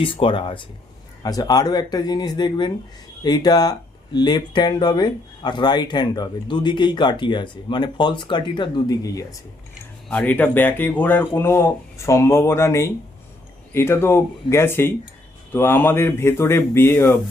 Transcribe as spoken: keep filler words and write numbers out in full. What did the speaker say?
করা আছে। আচ্ছা, আরও একটা জিনিস দেখবেন, এইটা লেফট হ্যান্ড হবে আর রাইট হ্যান্ড হবে, দুদিকেই কাঠি আছে, মানে ফলস কাঠিটা দুদিকেই আছে। আর এটা ব্যাকে ঘোরার কোনো সম্ভাবনা নেই, এটা তো গেছেই। তো আমাদের ভেতরে।